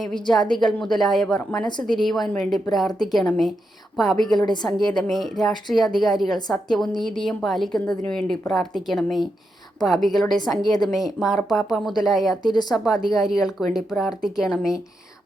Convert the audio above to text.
വിജാതികൾ മുതലായവർ മനസ്സ് തിരിയുവാൻ വേണ്ടി പ്രാർത്ഥിക്കണമേ. പാപികളുടെ സങ്കേതമേ, രാഷ്ട്രീയാധികാരികൾ സത്യവും നീതിയും പാലിക്കുന്നതിനു വേണ്ടി പ്രാർത്ഥിക്കണമേ. പാപികളുടെ സങ്കേതമേ, മാർപ്പാപ്പ മുതലായ തിരുസഭാധികാരികൾക്ക് വേണ്ടി പ്രാർത്ഥിക്കണമേ.